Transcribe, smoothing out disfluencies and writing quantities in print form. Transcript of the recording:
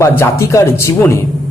বা জাতিকার জীবনে।